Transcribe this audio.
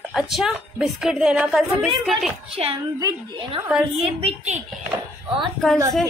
अच्छा बिस्किट देना कल से, बिस्किट सैंडविच देना, कल से। ये बिस्किट और कल से।